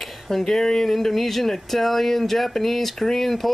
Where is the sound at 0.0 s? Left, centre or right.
Centre.